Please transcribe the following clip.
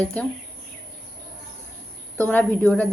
তোমরা ভিডিওটা।